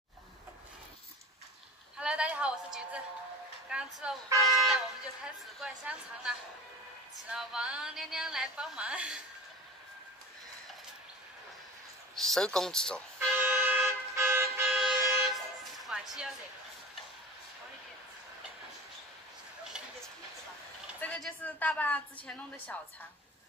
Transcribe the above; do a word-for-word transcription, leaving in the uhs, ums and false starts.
Hello，大家好，我是橘子。刚刚吃了午饭，现在我们就开始灌香肠了，请了王娘娘来帮忙。手工制作。碗气要热，多一点。这个就是大爸之前弄的小肠。